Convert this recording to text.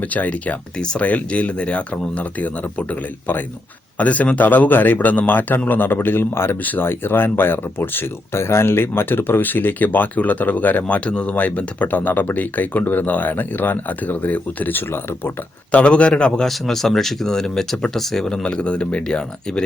വെച്ചായിരിക്കാം Israel ജയിലിന് നേരെ ആക്രമണം നടത്തിയതെന്ന് റിപ്പോർട്ടുകളിൽ പറയുന്നു. അതേസമയം തടവുകാരെ ഇവിടെ നിന്ന് മാറ്റാനുള്ള നടപടികളും ആരംഭിച്ചതായി Iran wire report ചെയ്തു. ടെഹ്റാനിലെ മറ്റൊരു പ്രവിശ്യയിലേക്ക് ബാക്കിയുള്ള തടവുകാരെ മാറ്റുന്നതുമായി ബന്ധപ്പെട്ട നടപടി കൈക്കൊണ്ടുവരുന്നതായാണ് ഇറാൻ അധികൃതരെ ഉദ്ധരിച്ചുള്ള റിപ്പോർട്ട്. തടവുകാരുടെ അവകാശങ്ങൾ സംരക്ഷിക്കുന്നതിനും മെച്ചപ്പെട്ട സേവനം നൽകുന്നതിനും വേണ്ടിയാണ് ഇവരെ.